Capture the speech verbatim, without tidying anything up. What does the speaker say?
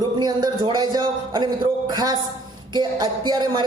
ગ્રુપની અંદર જોડાઈ જાઓ. અને મિત્રો, ખાસ કે અત્યારે મારે